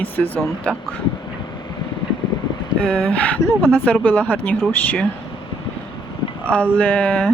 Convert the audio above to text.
Сезон, так. Ну, вона заробила гарні гроші, але.